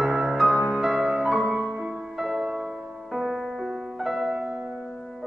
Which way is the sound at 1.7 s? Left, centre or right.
Centre.